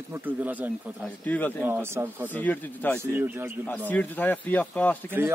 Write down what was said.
دیُتمُت ٹیوٗب ویل حظ اَمہِ خٲطرٕ حظ۔ ٹیوٗب ویل تہِ اَمہِ خٲطرٕ۔ سَگ خٲطرٕ۔ سیٖڈ تہِ دیُت حظ۔ سیٖڈ تہِ حظ، بِلکُل۔ سیٖڈ دیُت ہا free of cost کِنہٕ؟